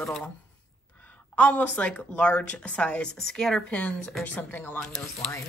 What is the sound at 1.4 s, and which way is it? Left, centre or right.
Speech, centre.